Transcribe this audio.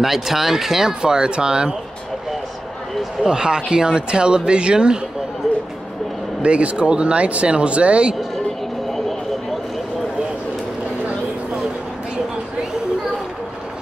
Nighttime campfire time. A little hockey on the television. Vegas Golden Knights, San Jose.